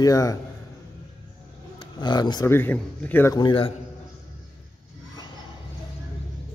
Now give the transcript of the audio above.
A nuestra Virgen de aquí de la comunidad.